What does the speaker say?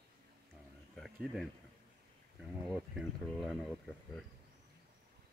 Ah, tá aqui dentro. Tem uma outra que entrou lá na outra flor.